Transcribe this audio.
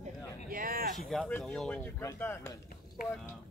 Yeah. She got the little With you when you come back. But.